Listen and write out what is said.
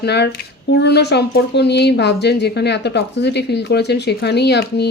আপনার পুরনো সম্পর্ক নিয়েই ভাবছেন, যেখানে এত টক্সিসিটি ফিল করেছেন সেখানেই আপনি।